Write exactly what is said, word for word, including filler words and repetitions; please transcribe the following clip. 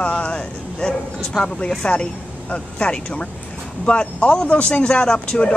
Uh, that is probably a fatty, a fatty tumor. But all of those things add up to a